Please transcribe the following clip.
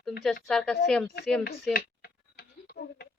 तुमच्यासारखा same same same.